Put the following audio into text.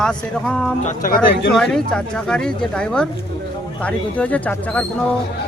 আর সেরকম কারো কিছু হয়নি। চার চাকারই যে ড্রাইভার তারই ক্ষতি হয়েছে। চার চাকার কোনো।